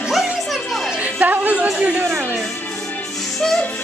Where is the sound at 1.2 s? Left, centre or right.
Right.